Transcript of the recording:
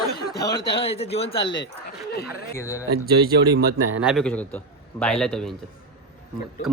त्यावर याचं जीवन चाललंय. जयची एवढी हिंमत नाही, नाही फेकू शकत तो. बायला तो त्यांच्यात.